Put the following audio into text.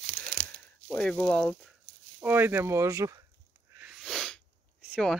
Ой, гвалт. Ой, не можу. Все.